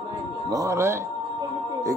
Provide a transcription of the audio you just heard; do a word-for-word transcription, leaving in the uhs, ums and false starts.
No, रे.